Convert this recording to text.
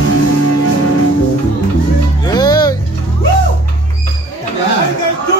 Yeah. Woo! How you guys doing?